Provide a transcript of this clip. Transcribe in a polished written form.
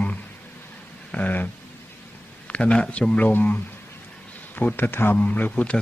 คณะชมรม พุทธธรรมหรือพุทธ